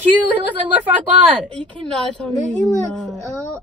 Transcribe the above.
Cute. He looks like Lord Farquaad. You cannot tell me he looks. Oh.